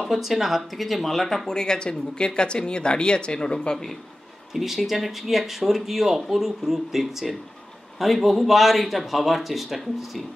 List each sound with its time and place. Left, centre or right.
0.0 s speech: centre
1.5 s speech: centre
4.6 s speech: centre